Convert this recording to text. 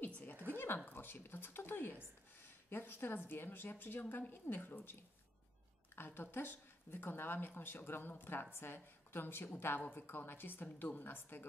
Widzę, ja tego nie mam koło siebie. To co to jest? Ja już teraz wiem, że ja przyciągam innych ludzi. Ale to też wykonałam jakąś ogromną pracę, którą mi się udało wykonać. Jestem dumna z tego.